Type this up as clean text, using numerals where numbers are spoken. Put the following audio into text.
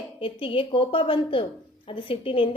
ಎತ್ತಿಗೆ ಕೋಪ ಬಂತು. ಅದು ಸಿಟ್ಟಿನಿಂದ.